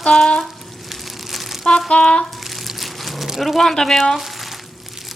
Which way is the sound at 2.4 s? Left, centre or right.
Centre.